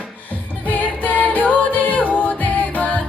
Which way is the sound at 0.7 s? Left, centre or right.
Left.